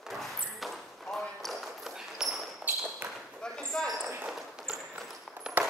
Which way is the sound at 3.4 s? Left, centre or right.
Centre.